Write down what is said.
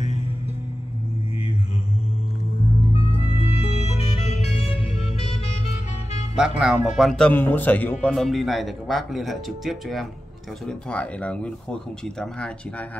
Bác nào mà quan tâm muốn sở hữu con âm ly này thì các bác liên hệ trực tiếp cho em theo số điện thoại là Nguyên Khôi 0982 922.